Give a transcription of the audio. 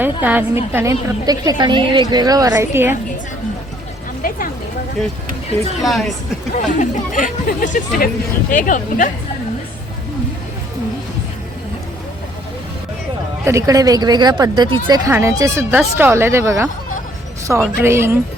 त्या निमित्ताने प्रत्येक ठिकाणी वेगवेगळ्या व्हरायटी आहे. टेस्टला आहे. तर इकडे वेगवेगळ्या पद्धतीचे खाण्याचे सुद्धा स्टॉल आहेत. हे बघा, सॉफ्ट ड्रिंक.